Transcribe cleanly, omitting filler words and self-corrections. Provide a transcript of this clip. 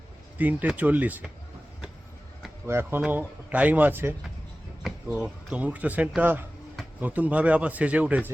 3:40-এ। তো এখনও টাইম আছে। তো তমলুক স্টেশনটা নতুনভাবে আবার সেজে উঠেছে।